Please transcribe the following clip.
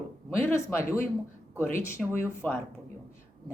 Ми розмалюємо коричневою фарбою.